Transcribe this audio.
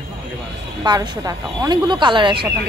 1200 টাকা। অনেকগুলো কালার আসে, আপনাদের।